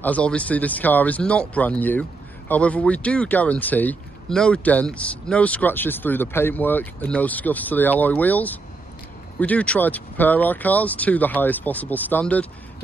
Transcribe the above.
As obviously this car is not brand new. However, we do guarantee no dents, no scratches through the paintwork and no scuffs to the alloy wheels. We do try to prepare our cars to the highest possible standard.